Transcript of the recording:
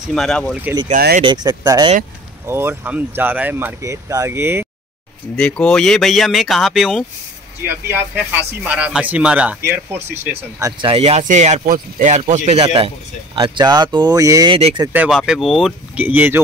हासीमारा बोल के लिखा है, देख सकता है। और हम जा रहा है मार्केट का आगे। देखो ये भैया, मैं कहाँ पे हूँ? जी अभी आप है हासीमारा में। Hasimara air force station. अच्छा, यहाँ से एयरपोर्ट पे जाता है। अच्छा, तो ये देख सकते हैं वहाँ पे बहुत ये जो।